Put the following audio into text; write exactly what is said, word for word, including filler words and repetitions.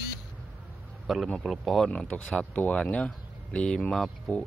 Per lima puluh pohon untuk satuannya lima puluh.